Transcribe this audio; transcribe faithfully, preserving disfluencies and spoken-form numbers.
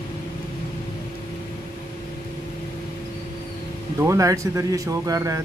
दो लाइट्स इधर ये शो कर रहा है।